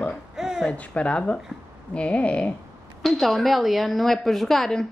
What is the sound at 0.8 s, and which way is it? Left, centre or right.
Speech, left.